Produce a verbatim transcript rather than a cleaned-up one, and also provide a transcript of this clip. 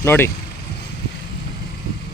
ನೋಡಿ.